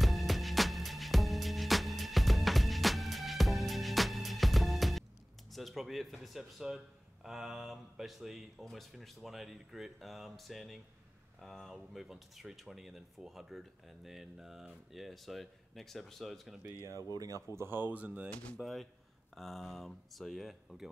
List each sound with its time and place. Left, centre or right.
0.0 s music: centre
5.5 s speech: centre
17.1 s speech: right
17.6 s speech: right
18.3 s speech: centre
18.6 s speech: centre